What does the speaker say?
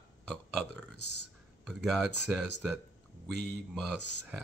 of others. But God says that we must have.